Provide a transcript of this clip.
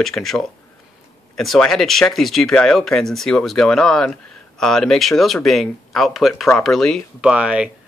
Control. And so I had to check these GPIO pins and see what was going on to make sure those were being output properly by